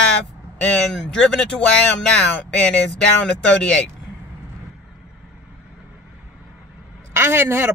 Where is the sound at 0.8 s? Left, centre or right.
Centre.